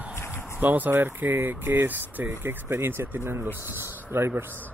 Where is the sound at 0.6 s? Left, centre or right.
Right.